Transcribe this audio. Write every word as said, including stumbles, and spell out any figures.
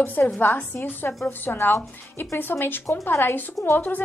Observar se isso é profissional e principalmente comparar isso com outros.